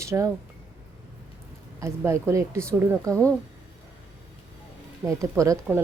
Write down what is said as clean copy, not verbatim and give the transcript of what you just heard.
राव, आज बायकोला एकटी सोडू नका हो, नाहीतर परत कोणाला.